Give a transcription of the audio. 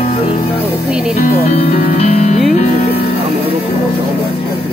Who you need it for? You? I'm a little.